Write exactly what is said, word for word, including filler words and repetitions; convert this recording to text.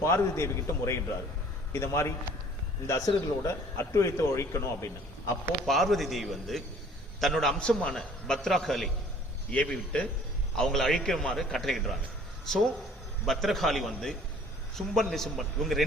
பார்வதி தேவி கிட்ட முறையிடுறாரு, இந்த மாதிரி இந்த அசுரர்களோட அட்டுழியத்தை ஒழிக்கணும் அப்படின்னு. அப்போ பார்வதி தேவி வந்து தன்னோட அம்சமான பத்ரகாளி ஏவி விட்டு அவங்கள அழிக்குமாறு கட்டளையிடுறாங்க. ஸோ பத்ரகாளி வந்து சும்பன் நிசும்பன் இவங்க.